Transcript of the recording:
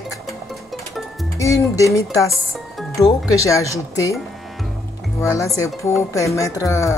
Une demi-tasse d'eau que j'ai ajoutée. Voilà, c'est pour permettre